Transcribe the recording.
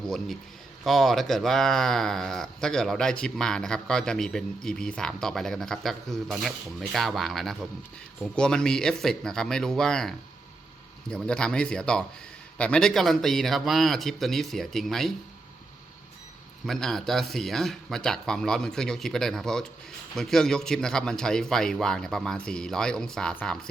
วนอีก ก็ถ้าเกิดเราได้ชิปมานะครับ ก็จะมีเป็น EP 3 ต่อไปแล้วกันนะครับก็คือตอนนี้ผมไม่กล้าวางแล้วนะผมกลัวมันมีเอฟเฟกต์นะครับ ไม่รู้ว่า เดี๋ยวมันจะทำให้เสียต่อ แต่ไม่ได้การันตีนะครับว่าชิปตัวนี้เสียจริงไหม มันอาจจะเสียมาจากความร้อนบนเครื่องยกชิปก็ได้นะครับ เพราะบนเครื่องยกชิปนะครับ มันใช้ไฟวางเนี่ยประมาณ 400 องศา